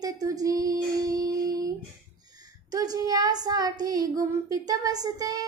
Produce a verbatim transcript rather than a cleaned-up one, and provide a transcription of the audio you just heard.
तुझी. तुझियासाठी गुंफीत बसते.